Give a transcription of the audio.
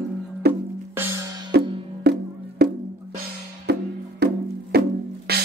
(no speech)